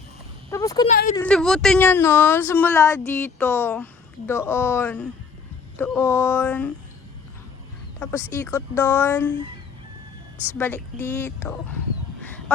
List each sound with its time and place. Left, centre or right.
0.5 s speech: centre
0.9 s a woman's voice: left
1.1 s speech: centre
7.9 s speech: centre
10.6 s speech: centre